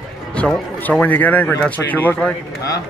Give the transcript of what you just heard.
So when you get angry, that's what you look like? Huh?